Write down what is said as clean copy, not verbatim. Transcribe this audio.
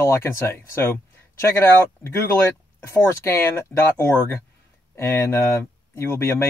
All I can say. So check it out. Google it, forscan.org, and you will be amazed.